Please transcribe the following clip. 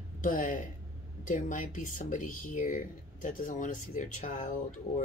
But there might be somebody here that doesn't want to see their child, or